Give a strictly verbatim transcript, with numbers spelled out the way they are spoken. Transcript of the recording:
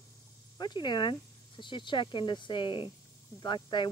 What you doing? So she's checking to see, like they